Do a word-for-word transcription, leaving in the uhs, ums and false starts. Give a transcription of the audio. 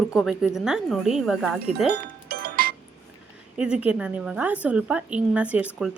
ಹುರ್ಕೋಬೇಕು ಇದನ್ನು. ನೋಡಿ, ಇವಾಗ ಆಗಿದೆ. ಇದಕ್ಕೆ ನಾನಿವಾಗ ಸ್ವಲ್ಪ ಹಿಂಗನ್ನ ಸೇರಿಸ್ಕೊಳ್ತೀನಿ.